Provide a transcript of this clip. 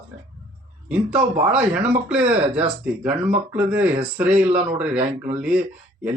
ಇಂಥವು ಭಾಳ ಹೆಣ್ಮಕ್ಳೇ ಜಾಸ್ತಿ, ಗಂಡು ಮಕ್ಳದೇ ಹೆಸರೇ ಇಲ್ಲ ನೋಡ್ರಿ ರ್ಯಾಂಕ್ನಲ್ಲಿ.